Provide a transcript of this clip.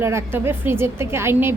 রাখতে হবে। ফ্রিজের থেকে আইনাই।